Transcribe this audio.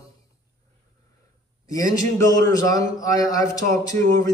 The engine builders I've talked to over